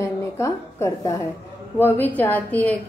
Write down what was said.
पहनने का करता है। वह भी चाहती है।